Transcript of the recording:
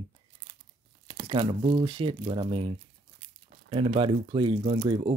It's kind of bullshit, but I mean, anybody who played Gungrave